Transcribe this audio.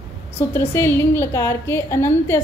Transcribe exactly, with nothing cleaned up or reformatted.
सूत्र से लिंग लकार के अनंत।